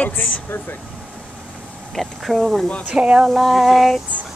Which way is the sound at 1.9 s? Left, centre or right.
Centre.